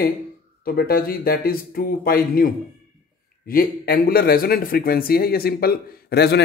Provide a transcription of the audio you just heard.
तो बेटा जी that is 2 pi nu. ये angular resonant frequency है, ये सिंपल रेजोनेंट।